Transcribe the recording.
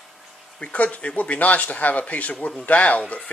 It would be nice to have a piece of wooden dowel that